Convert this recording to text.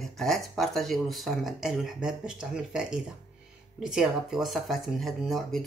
بارطاجيو الوصفة مع الأهل والحباب باش تعمل فائدة. واللي تيرغب في وصفات من هذا النوع.